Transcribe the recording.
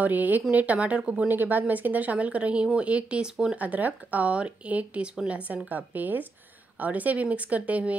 और ये 1 मिनट टमाटर को भूनने के बाद मैं इसके अंदर शामिल कर रही हूँ 1 टीस्पून अदरक और 1 टीस्पून लहसुन का पेस्ट और इसे भी मिक्स करते हुए।